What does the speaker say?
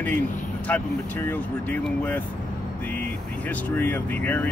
The type of materials we're dealing with, the history of the area.